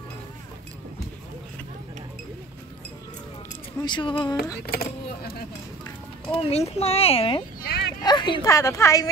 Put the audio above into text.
Bonjour. អូមីងខ្មែរមែនខ្ញុំថាតែថៃ។